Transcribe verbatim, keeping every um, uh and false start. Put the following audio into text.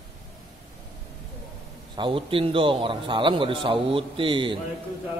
Sautin dong, orang salam gak disautin. Waalaikumsalam.